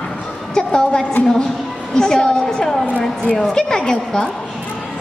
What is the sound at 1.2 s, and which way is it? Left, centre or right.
Speech, left.